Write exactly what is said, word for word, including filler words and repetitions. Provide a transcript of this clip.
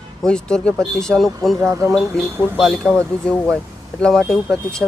હું ઈચ્છતો કે પ્રતીક્ષાનું પુનરાગમન બિલકુલ બાલિકા વધુ જેવું હોય, એટલા માટે હું પ્રતીક્ષા.